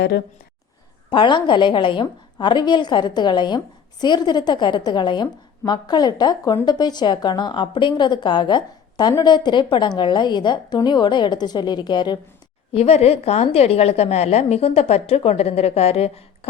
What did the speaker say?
பழங்கலைகளையும் அறிவியல் கருத்துகளையும் சீர்திருத்த கருத்துகளையும் மக்கள்கிட்ட கொண்டு போய் சேர்க்கணும் அப்படிங்கிறதுக்காக தன்னுடைய திரைப்படங்களில் இதை துணிவோடு எடுத்து சொல்லியிருக்காரு. இவர் காந்தியடிகளுக்கு மேலே மிகுந்த பற்று கொண்டிருந்திருக்காரு.